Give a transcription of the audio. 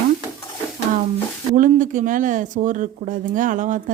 உளுந்துக்கு மேலே சோறு இருக்கக்கூடாதுங்க, அளவாக தான்.